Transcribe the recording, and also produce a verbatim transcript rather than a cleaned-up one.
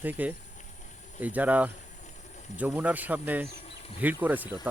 থেকে এই যারা যমুনার সামনে ভিড় করেছিল।